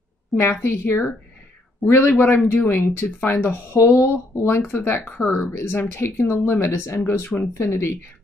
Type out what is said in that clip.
mathy here. Really what I'm doing to find the whole length of that curve is I'm taking the limit as n goes to infinity.